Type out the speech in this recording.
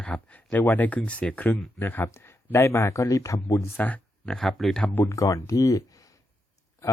ครับเรียกว่าได้ครึ่งเสียครึ่งนะครับได้มาก็รีบทำบุญซะนะครับหรือทำบุญก่อนที่